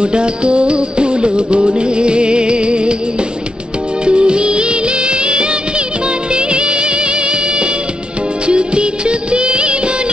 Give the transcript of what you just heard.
ডাকো ফুল বনে। তুমি এলে আঁখি পাতে, চুপি চুপি।